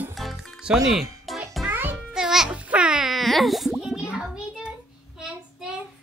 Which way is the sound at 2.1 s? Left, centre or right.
Centre.